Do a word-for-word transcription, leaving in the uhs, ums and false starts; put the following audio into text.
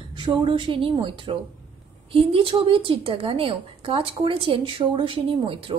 সৌরসেনী মৈত্র। হিন্দি ছবি চিট্টাগানেও কাজ করেছেন সৌরসেনী মৈত্র।